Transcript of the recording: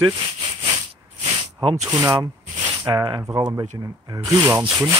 Dit. Handschoen aan. En vooral een beetje een ruwe handschoen.